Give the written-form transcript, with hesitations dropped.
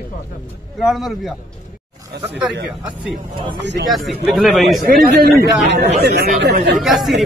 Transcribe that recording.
93 रुपया, 70 रुपया, 80, 81 लिख ले भाई। 81।